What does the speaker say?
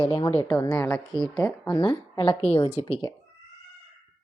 ഇലയും കൂടി ഇട്ട് ഒന്ന് ഇളക്കിയിട്ട് ഒന്ന് ഇളക്കി യോജിപ്പിക്കുക.